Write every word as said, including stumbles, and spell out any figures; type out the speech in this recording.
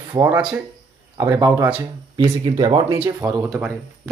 For আছে, আবার অ্যাবাউটও আছে। পিএসসি কিন্তু অ্যাবাউট নিয়েছে, ফরও হতে পারে।